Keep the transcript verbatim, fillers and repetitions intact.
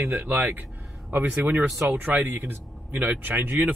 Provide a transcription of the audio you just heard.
That, like, obviously when you're a sole trader, you can just, you know, change your uniform.